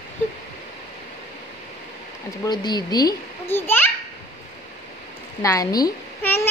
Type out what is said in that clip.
अच्छा, बोलो दीदी। दीदा। नानी।